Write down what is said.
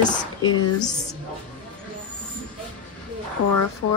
This is Orrefors.